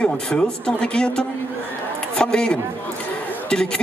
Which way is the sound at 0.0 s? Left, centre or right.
Centre.